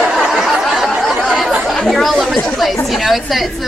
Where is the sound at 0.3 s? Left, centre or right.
Centre.